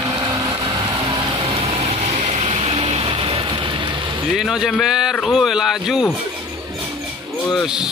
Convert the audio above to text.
Hino Jember, woi, laju. Wus.